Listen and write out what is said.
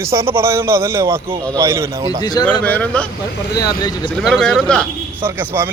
സാറിന്റെ പടം ആയതുകൊണ്ട് അതല്ലേ വാക്ക് വായിൽ പിന്നെ അതുകൊണ്ടാ. സിനിമയുടെ പേരെന്താ? പടത്തിൽ ഞാൻ അഭിനയിച്ചിട്ടുണ്ട്. സിനിമയുടെ പേരെന്താ? Circus family.